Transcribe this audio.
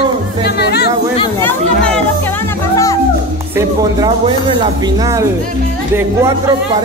Se pondrá bueno en la final. Los que van a pasar. Se pondrá bueno en la final de cuatro parejas.